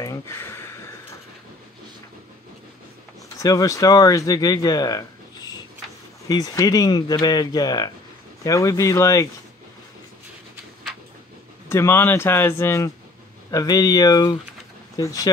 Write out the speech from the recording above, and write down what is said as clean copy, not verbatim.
Silver Star is the good guy. He's hitting the bad guy. That would be like demonetizing a video that shows.